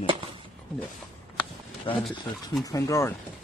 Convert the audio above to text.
空点。咱是纯纯膏的。